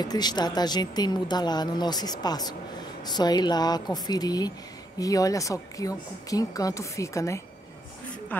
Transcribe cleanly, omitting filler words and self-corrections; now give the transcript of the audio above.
Cristata, a gente tem muda lá no nosso espaço. Só ir lá conferir e olha só que encanto fica, né?